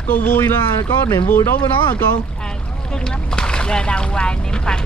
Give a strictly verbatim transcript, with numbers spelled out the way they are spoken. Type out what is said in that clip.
Cô vui là có niềm vui đối với nó hả cô? À, cưng lắm, gờ đầu hoài niệm Phật.